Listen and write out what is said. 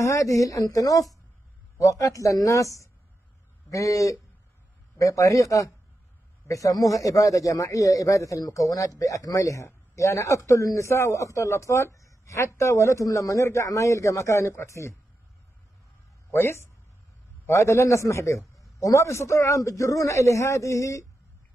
هذه الأنتنوف وقتل الناس بطريقة بيسموها إبادة جماعية، إبادة المكونات بأكملها. يعني أقتل النساء وأقتل الأطفال حتى ولدهم لما نرجع ما يلقى مكان يقعد فيه. كويس؟ وهذا لن نسمح به، وما بيستطيعوا أن بيجرونا إلى هذه.